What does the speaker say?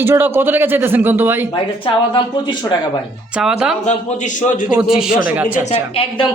এই জোড়া কত টাকা চাইতেছেন কোন তো ভাই? ভাই, এটা চাওয়া দাম 2500 টাকা ভাই। চাওয়া দাম দাম 2500, যদি 2500 টাকা, আচ্ছা। একদম।